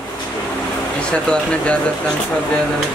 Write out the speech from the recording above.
এর সাথেও আপনার যা যা চান সব দেওয়া যাবে।